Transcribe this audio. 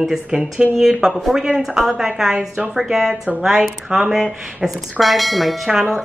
Discontinued. But before we get into all of that, guys, don't forget to like, comment, and subscribe to my channel.